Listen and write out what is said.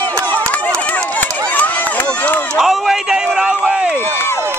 All the way, David, all the way!